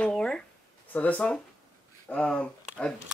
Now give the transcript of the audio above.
4. So this one, I